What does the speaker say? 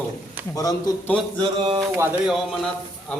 परंतु तोच जर वादळी हवामानात.